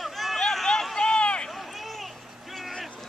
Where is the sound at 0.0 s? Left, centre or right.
Centre.